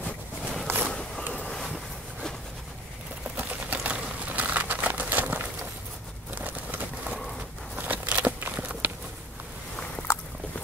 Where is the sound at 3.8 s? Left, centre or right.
Right.